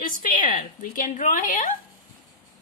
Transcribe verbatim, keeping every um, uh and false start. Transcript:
Sphere. We can draw here.